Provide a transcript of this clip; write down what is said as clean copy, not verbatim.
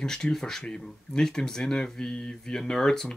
Stil verschrieben. Nicht im Sinne, wie wir Nerds und